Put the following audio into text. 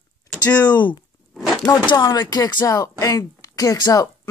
2. No, Donovan kicks out and kicks out.